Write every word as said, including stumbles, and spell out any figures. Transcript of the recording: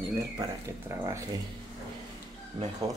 Nivel para que trabaje mejor.